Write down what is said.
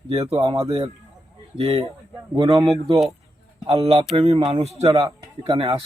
যেহেতু আমাদের যে গুণমুগ্ধ আল্লাহ প্রেমী মানুষ যারা এখানে।